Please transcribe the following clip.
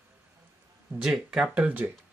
J, capital J.